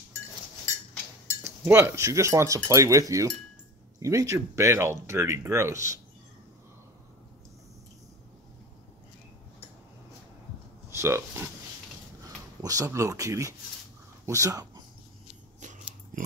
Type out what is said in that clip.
What? She just wants to play with you. You made your bed all dirty gross. So, what's up, little kitty? What's up? You